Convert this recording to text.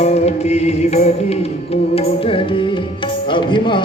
छातीवरी कोरले अभिमान.